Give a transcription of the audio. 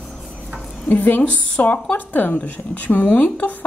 E vem só cortando, gente, muito